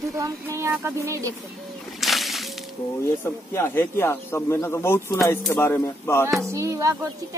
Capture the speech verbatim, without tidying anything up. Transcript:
तो हम यहाँ कभी नहीं देखे। तो ये सब क्या है क्या सब? मैंने तो बहुत सुना है इसके बारे में बाहर। यहाँ सिंह, वाघ और चीते।